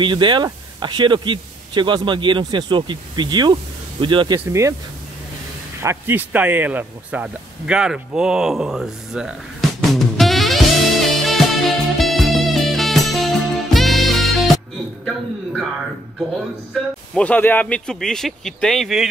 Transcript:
Vídeo dela, a Cherokee chegou as mangueiras, um sensor que pediu do dia do aquecimento. Aqui está ela, moçada, Garbosa. Então, Garbosa. Moçada, é a Mitsubishi, que tem vídeo.